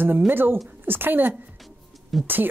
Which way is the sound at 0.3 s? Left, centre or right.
Right.